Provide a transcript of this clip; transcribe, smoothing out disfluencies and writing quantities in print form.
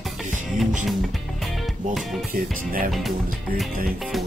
Just using multiple kits and having doing this beard thing for